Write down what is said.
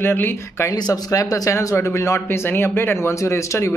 Kindly subscribe the channel so that you will not miss any update, and once you register you will